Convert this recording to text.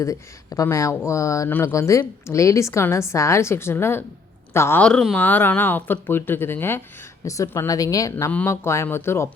எப்போவுமே நம்மளுக்கு வந்து லேடிஸ்க்கான சாரீ செக்ஷனில் தாறுமாறான ஆஃபர் போயிட்டுருக்குதுங்க. மிஸ் அவுட் பண்ணாதீங்க. நம்ம கோயம்புத்தூர்.